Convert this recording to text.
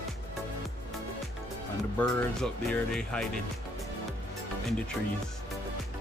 And the birds up there, they hiding in the trees.